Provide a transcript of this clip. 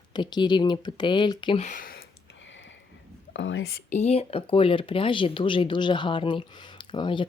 Такі рівні петельки. Ось. І колір пряжі дуже і дуже гарний. Як